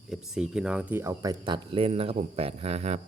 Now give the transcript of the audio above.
FC พี่น้องที่เอาไปตัดเล่นนะครับผม 855